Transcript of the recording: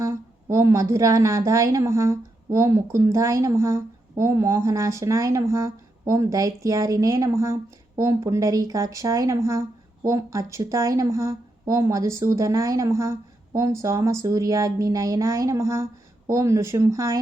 ఓం మధురానాథాయ నమః. ఓం ముకుందాయ నమః. ఓం మోహనాశనాయ నమః. ఓం దైత్యారినే నమః. ఓం పుండరీకాక్షాయ నమః. ఓం అచ్యుతాయ నమః. ఓం మధుసూదనాయ నమః. ఓం సోమసూర్యాగ్నినయనాయ నమః. ఓం నృసింహాయ.